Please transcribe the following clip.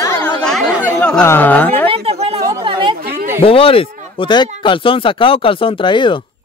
Ajá. Vos, Boris, ¿usted calzón sacado o calzón traído?